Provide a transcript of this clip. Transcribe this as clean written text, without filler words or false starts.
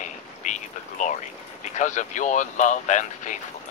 Be the glory, because of your love and faithfulness.